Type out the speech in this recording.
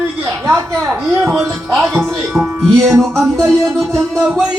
ಯಾಕೆ? ನೀವು ನೋಡ್ಲಿಕ್ಕೆ ಹೇಗಿದ್ರಿ? ಏನು ಅಂದ ಏನು ಚಂದ.